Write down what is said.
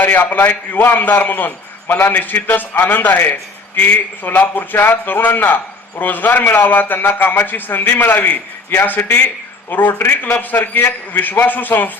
आपला एक युवा आमदार म्हणून मला निश्चितच आनंद आहे की सोलापूरच्या तरुणांना रोजगार मिळावा, त्यांना कामाची संधी मिळावी यासाठी रोटरी क्लब सारखी एक विश्वासू संस्था.